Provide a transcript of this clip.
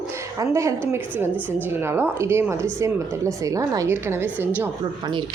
அந்த health mix வந்து செஞ்சிங்கனாலும் இதே மாதிரி சேம் மெத்தடில் செய்யலாம். நான் ஏற்கனவே செஞ்சும் அப்லோட் பண்ணியிருக்கேன்.